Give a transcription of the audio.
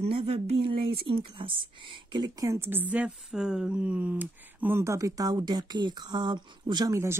Never been late in class. قال لك كانت بزاف منضبطة ودقيقة و jamais.